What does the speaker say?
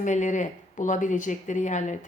Bulabilecekleri yerleri.